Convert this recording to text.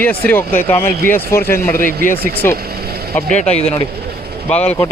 BS3 ಹೋಗ್ತಾಯಿತ್ತು, ಆಮೇಲೆ BS4 change ಮಾಡಿದ್ರೆ ಈಗ BS6 update ಆಗಿದೆ ನೋಡಿ. ಬಾಗಲಕೋಟೆ.